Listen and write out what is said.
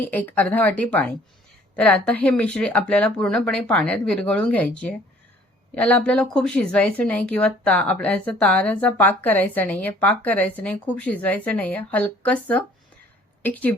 एक अर्धा वाटी पाणी. तर आता हे मिश्री आपल्याला पूर्णपणे पाण्यात विरघळून घ्यायची आहे. याला आपल्याला खूप शिजवायचं नाही किंवा आपल्या ताराचा पाक करायचा नाही आहे, पाक करायचं नाही, खूप शिजवायचं नाही आहे. हलकंसं एक.